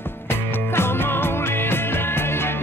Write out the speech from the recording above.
Come on, little.